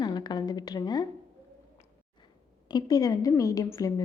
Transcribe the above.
நல்லா கலந்து விட்டுருங்க. இப்போ இதை வந்து மீடியம் ஃப்ளேமில்.